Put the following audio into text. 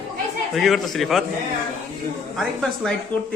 তুই কি করতেছিস রিফাত? আরেকবার স্লাইড করতে।